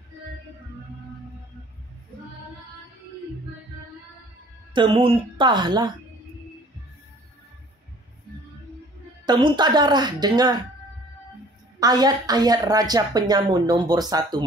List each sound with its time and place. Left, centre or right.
4.7 s speech: right
9.2 s a woman's voice: centre
11.8 s a woman's voice: centre